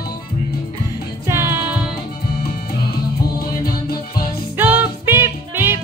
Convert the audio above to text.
Town. The horn on the bus Go beep beep.